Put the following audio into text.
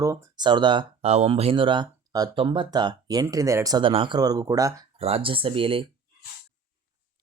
1998ರಿಂದ 2004ರವರೆಗೂ ಕೂಡ ರಾಜ್ಯಸಭೆಯಲ್ಲಿ.